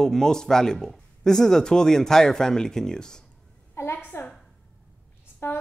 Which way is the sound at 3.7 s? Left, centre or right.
Left.